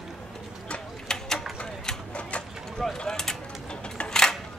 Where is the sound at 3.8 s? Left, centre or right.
Left.